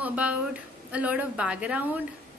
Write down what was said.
About a lot of background.